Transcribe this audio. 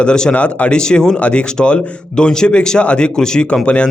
प्रदर्शनात 250हून अधिक स्टॉल, 200पेक्षा अधिक कृषी कंपन्यांचे.